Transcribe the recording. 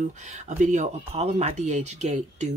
A video of all of my DHgate